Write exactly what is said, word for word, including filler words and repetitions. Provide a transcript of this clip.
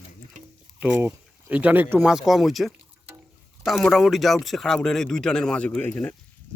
তো এই টানে একটু মাছ কম হয়েছে, তা মোটামুটি যা উঠছে খারাপ উঠে নেই। দুই টানের মাছ এইখানে।